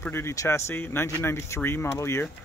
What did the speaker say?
Super Duty chassis, 1993 model year.